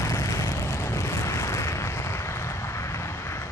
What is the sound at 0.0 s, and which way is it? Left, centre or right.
Vehicle, left.